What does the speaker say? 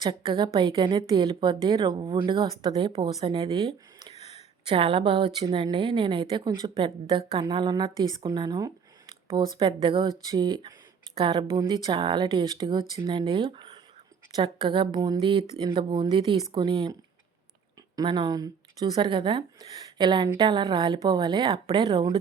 చక్కగా పైకనే తేలిపోద్ది, రౌండ్గా వస్తుంది పూస అనేది. చాలా బాగా వచ్చిందండి. నేనైతే కొంచెం పెద్ద కన్నాలున్న తీసుకున్నాను. పూస పెద్దగా వచ్చి కార బూందీ చాలా టేస్టీగా వచ్చిందండి. చక్కగా బూందీ ఇంత బూందీ తీసుకుని మనం చూసారు కదా, ఎలా అంటే అలా రాలిపోవాలి. అప్పుడే రౌండ్.